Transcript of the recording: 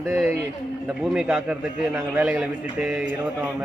இந்த பூமியை காக்கிறதுக்கு நாங்கள் வேலைகளை விட்டுட்டு 24 மணி.